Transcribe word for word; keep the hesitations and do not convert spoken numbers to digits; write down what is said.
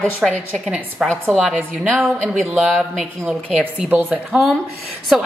The shredded chicken at Sprouts a lot, as you know, and we love making little K F C bowls at home. So